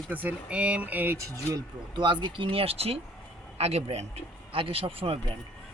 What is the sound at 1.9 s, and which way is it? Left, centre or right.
Speech, right.